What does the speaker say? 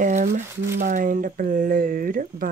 Am mind blowed.